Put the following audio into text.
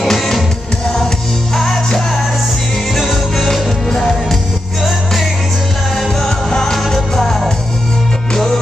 I try to see the good in life, good things in life are hard to find.